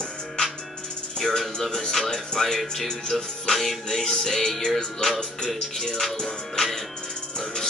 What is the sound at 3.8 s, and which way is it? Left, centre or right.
Music, centre.